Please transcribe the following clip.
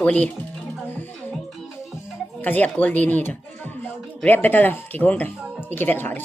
Oli. Ka jep kol di ni chu. Rap battle a kigong ta. I kivet lha di.